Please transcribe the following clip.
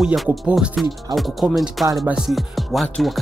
Kuja kuposti au kucomment pale, basi watu.